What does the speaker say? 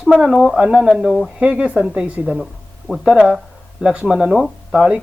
ಲಕ್ಷ್ಮಣನು ಅಣ್ಣನನ್ನು ಹೇಗೆ ಸಂತೈಸಿದನು? ಉತ್ತರ: ಲಕ್ಷ್ಮಣನು ತಾಳಿ.